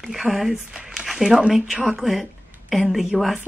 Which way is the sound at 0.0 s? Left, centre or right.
Centre.